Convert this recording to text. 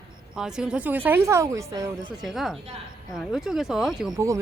지금 저쪽에서 행사하고 있어요. 그래서 제가 이쪽에서 지금 보고.